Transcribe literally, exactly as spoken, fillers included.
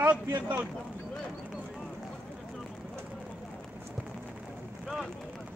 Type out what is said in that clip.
Odpierdol!